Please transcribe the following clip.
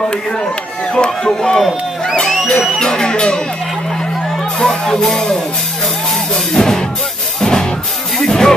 In it. Fuck the world. FW. Fuck the world. FCW.